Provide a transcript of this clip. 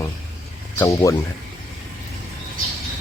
กังวลฮะ